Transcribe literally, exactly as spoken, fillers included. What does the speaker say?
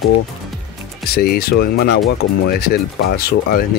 Se hizo en Managua, como es el paso a desnivel.